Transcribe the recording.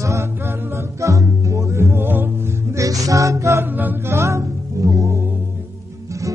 Sacarla al campo, debo de sacarla al campo.